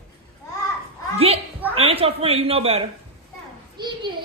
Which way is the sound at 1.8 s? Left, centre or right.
Centre.